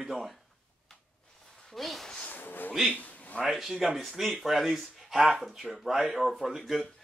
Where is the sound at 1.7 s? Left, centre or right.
Centre.